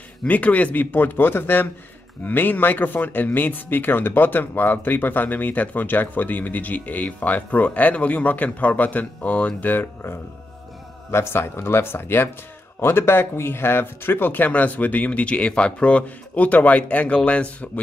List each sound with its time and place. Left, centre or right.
0.2 s speech: centre